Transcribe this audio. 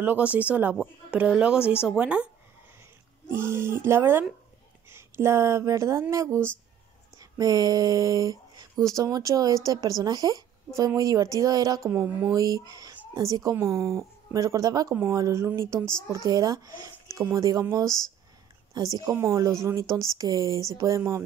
Luego se hizo buena. Y la verdad me gustó mucho este personaje. Fue muy divertido, era como muy así como me recordaba como a los Looney Tunes, porque era como, digamos, así como los Looney Tunes que se pueden.